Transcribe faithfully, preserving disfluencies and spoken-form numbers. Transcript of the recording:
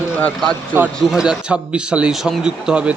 কাজ আর দু হাজার ছাব্বিশ সালেই সংযুক্ত হবে।